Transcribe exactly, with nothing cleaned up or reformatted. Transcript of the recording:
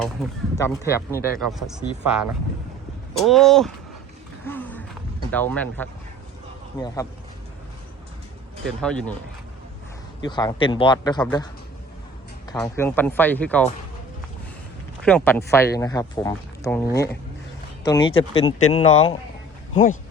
จำแถบนี่ได้กับสีฟ้านะ โอ้ เดาแม่นครับ เนี่ยครับ เต็นท์เฮาอยู่นี่ อยู่ขางเต็นท์บอสด้วยครับเด้อขางเครื่องปั่นไฟคือเก่า เครื่องปั่นไฟนะครับผมตรงนี้ ตรงนี้จะเป็นเต็นท์น้องเฮ้ย